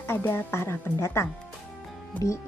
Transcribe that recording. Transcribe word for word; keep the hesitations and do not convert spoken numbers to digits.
Ada para pendatang. Di